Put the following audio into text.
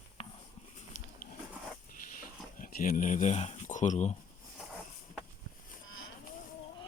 Evet, yerleri de kuru.